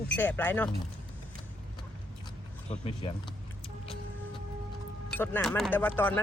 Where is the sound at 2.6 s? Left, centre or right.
Centre.